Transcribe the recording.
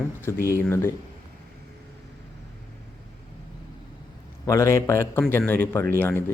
സ്ഥിതി ചെയ്യുന്നത്. വളരെ പഴക്കം ചെന്നൊരു പള്ളിയാണിത്.